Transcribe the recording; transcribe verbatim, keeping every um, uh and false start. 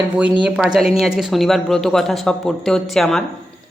বই নিয়ে, পাঁচালি নিয়ে আজকে শনিবার ব্রত কথা সব পড়তে হচ্ছে আমার।